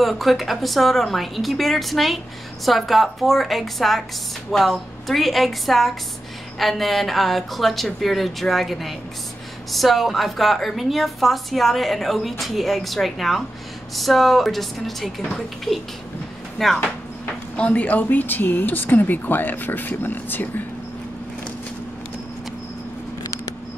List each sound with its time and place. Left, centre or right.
0.0 s a woman's voice: centre
17.6 s speech: left